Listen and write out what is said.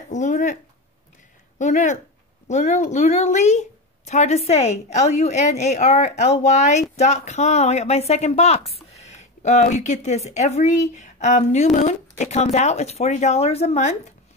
Lunarly. It's hard to say. Lunarly.com. I got my second box. You get this every new moon. It comes out. It's $40 a month.